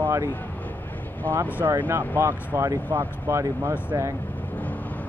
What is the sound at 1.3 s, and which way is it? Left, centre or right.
Speech, right.